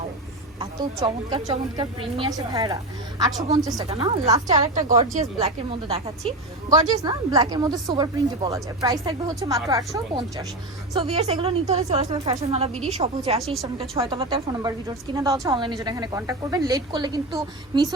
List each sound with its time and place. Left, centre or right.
0.6 s a woman's voice: centre